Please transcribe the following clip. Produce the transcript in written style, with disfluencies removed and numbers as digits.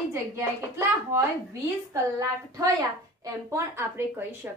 જગ્યાએ કેટલા હોય? 20 કલાક થયા એમ પણ આપણે કહી શકીએ.